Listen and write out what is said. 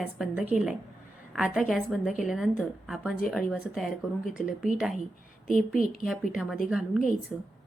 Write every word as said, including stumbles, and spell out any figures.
Gas बंद केला आहे. आता गॅस बंद केल्यानंतर आपण जे अळीवाचं तयार करून घेतलेलं पीठ आहे ते पीठ ह्या पिठामध्ये घालून घ्यायचं.